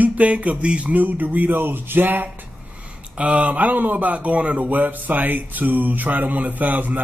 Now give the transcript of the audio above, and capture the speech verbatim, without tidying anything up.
You think of these new Doritos Jack'd? Um, I don't know about going to the website to try to win a thousand.